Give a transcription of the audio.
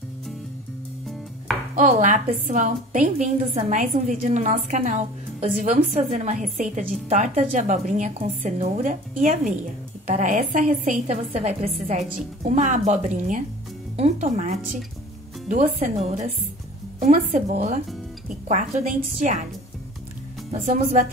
Olá pessoal, bem-vindos a mais um vídeo no nosso canal. Hoje vamos fazer uma receita de torta de abobrinha com cenoura e aveia. E para essa receita você vai precisar de uma abobrinha, um tomate, duas cenouras, uma cebola e 4 dentes de alho. Nós vamos bater